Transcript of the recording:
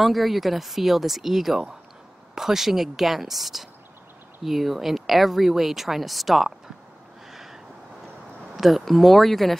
Longer you're going to feel this ego pushing against you in every way, trying to stop, the more you're going to